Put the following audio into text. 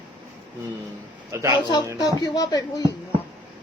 อืมอาจารย์ เขาชอบเขาคิดว่าเป็นผู้หญิงเหรอ